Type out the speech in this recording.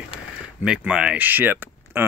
Make my ship.